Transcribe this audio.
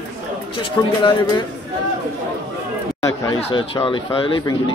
Just couldn't get over it. Okay, so Charlie Foley bringing it.